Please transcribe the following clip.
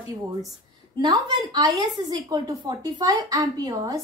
Volts. Now when IS is equal to 45 amperes,